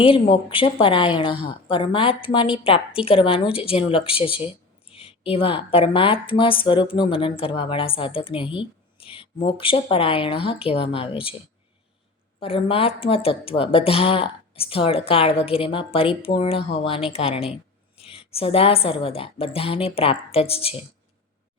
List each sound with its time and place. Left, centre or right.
0.0 s a woman's voice: left
12.4 s a woman's voice: left